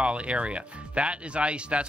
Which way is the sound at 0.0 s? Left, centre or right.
Right.